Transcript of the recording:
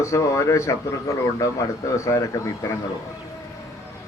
ദിവസം ഓരോ ശത്രുക്കളും ഉണ്ടാവും, അടുത്ത ദിവസം അവരൊക്കെ മിത്രങ്ങളുമാണ്.